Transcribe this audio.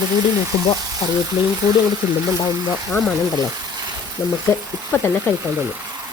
കൂടി മൂക്കുമ്പോൾ കറിവേപ്പിലയും കൂടി അങ്ങോട്ട് ചുള്ളുമ്പോൾ ഉണ്ടാകുമ്പോൾ ആ മണമുണ്ടല്ലോ, നമുക്ക് ഇപ്പം തന്നെ കഴിക്കാൻ തോന്നും.